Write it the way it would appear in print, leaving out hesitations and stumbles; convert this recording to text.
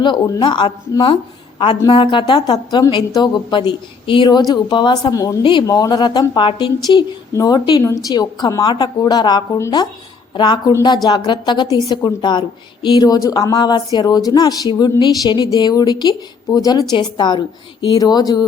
ఉన్న ఆధ్యాత్మికత తత్వం ఎంతో గొప్పది. ఈరోజు ఉపవాసం ఉండి మౌనవ్రతం పాటించి నోటి నుంచి ఒక్క మాట కూడా రాకుండా జాగ్రత్తగా తీసుకుంటారు. ఈరోజు అమావాస్య రోజున శివుడిని, శని దేవుడికి పూజలు చేస్తారు. ఈరోజు.